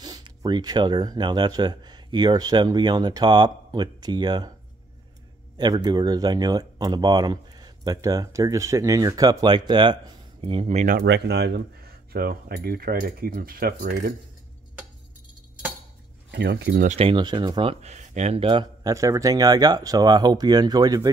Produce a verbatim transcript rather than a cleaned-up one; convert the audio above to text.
For each other. Now that's a E R seventy on the top with the uh, Everdure, as I knew it, on the bottom. But uh, they're just sitting in your cup like that. You may not recognize them. So I do try to keep them separated. You know, keeping the stainless in the front. And uh, that's everything I got. So I hope you enjoyed the video.